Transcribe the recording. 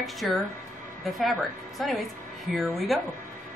Texture the fabric. So anyways, here we go.